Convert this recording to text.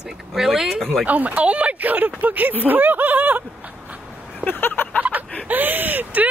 Really? I'm like, Oh my god, a fucking squirrel! Dude!